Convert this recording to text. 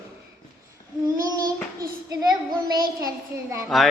Benim üstüme vurmaya çalışırlar.